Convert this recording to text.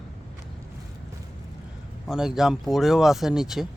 অনেক জাম পড়েও আছে নিচে।